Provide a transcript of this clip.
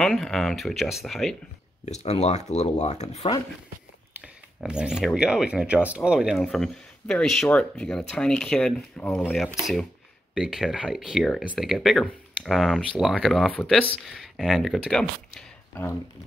To adjust the height. Just unlock the little lock in the front. And then here we go. We can adjust all the way down from very short, if you got a tiny kid, all the way up to big kid height here as they get bigger. Just lock it off with this and you're good to go.